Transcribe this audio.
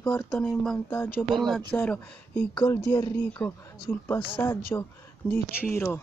Portano in vantaggio per 1-0, il gol di Enrico sul passaggio di Ciro.